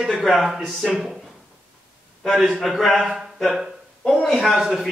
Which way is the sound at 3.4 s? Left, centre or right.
Centre.